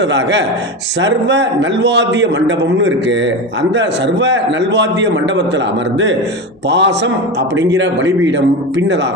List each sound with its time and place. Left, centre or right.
0.0 s a man's voice: right